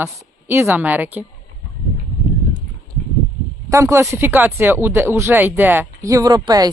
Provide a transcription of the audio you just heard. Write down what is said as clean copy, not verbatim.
Із Америки. Там класифікація вже йде європейська.